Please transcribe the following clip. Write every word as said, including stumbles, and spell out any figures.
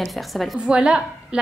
Le faire, ça va le faire. Voilà.